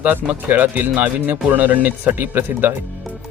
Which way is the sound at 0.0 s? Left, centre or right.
Right.